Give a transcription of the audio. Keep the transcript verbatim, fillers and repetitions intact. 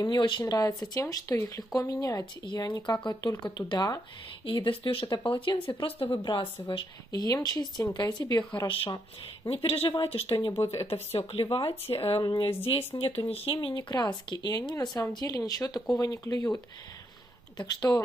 Мне очень нравится тем, что их легко менять, и они какают только туда, и достаешь это полотенце и просто выбрасываешь. И им чистенько, и тебе хорошо. Не переживайте, что они будут это все клевать. Здесь нету ни химии, ни краски, и они на самом деле ничего такого не клюют. Так что